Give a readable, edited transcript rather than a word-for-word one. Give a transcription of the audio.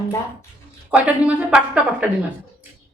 কয়টা ডিম আছে? পাঁচটা, পাঁচটা ডিম আছে।